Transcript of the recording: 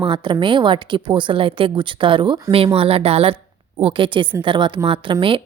మాత్రమే వాటికి పూసలు అయితే గుచ్చుతారు. మేము అలా డాలర్ ఓకే చేసిన తర్వాత మాత్రమే.